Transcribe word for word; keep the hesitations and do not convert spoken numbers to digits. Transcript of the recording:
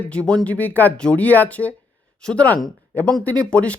জীবন জীবিকা জড়িয়ে আছে। সুতরাং এবং তিনি পরিষ্কার।